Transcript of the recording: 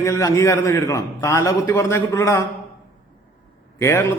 അംഗീകാരം നേടിയെടുക്കണം. തല കുത്തി പറഞ്ഞാൽ കിട്ടൂലടാ. കേരള.